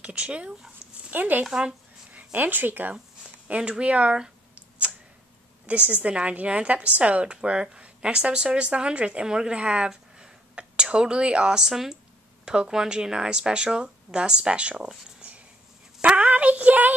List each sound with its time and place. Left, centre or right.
0.0 s speech: centre
1.1 s a woman's voice: right
1.4 s speech: centre
2.1 s speech: right
3.4 s a sound: centre
5.7 s a woman's voice: right
16.0 s child singing: right